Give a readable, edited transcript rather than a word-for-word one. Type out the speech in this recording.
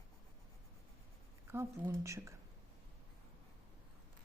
Кавунчик.